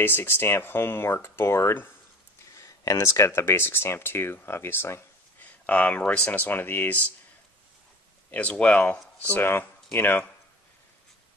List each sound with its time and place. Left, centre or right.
0.0 s speech: left
2.5 s speech: left
5.4 s speech: left
8.3 s speech: centre